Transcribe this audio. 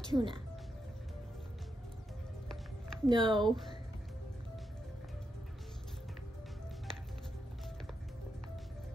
Tuna. No.